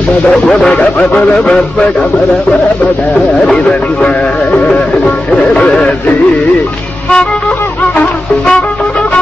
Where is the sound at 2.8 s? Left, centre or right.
Left.